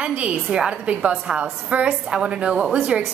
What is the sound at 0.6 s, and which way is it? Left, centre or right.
A woman's voice, centre.